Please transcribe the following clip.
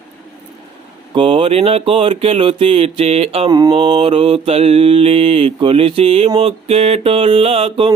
కోరిన కోర్కెలు తీర్చే అమ్మోరు తల్లి, కొలిసి మొక్కేటోళ్ళ.